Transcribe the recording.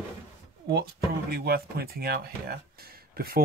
What's probably worth pointing out here, before